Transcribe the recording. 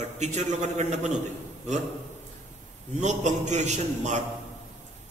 Teacher लोकांकडनं पण होते, बरोबर? No punctuation mark.